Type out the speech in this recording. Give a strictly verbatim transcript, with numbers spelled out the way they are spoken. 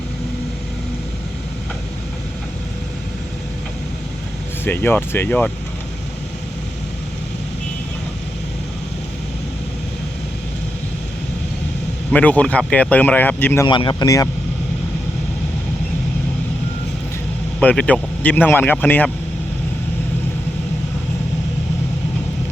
เสียยอดเสียยอด ไม่รู้คนขับแกเติมอะไรครับ ยิ้มทั้งวันครับคันนี้ครับ เปิดกระจกยิ้มทั้งวันครับคันนี้ครับ